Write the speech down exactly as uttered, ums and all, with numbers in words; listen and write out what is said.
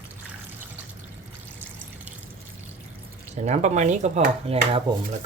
ใส่น้ำประมาณนี้ก็พอนะครับผมแล้ว